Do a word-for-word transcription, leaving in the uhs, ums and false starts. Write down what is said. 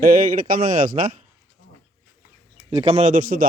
এটা কামরাঙা গাছ না? এই যে কামরাঙা ধরছে তো।